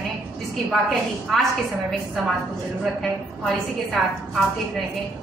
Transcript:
हैं, जिसकी वाकई ही आज के समय में समाज को जरूरत है। और इसी के साथ आप देख रहे हैं।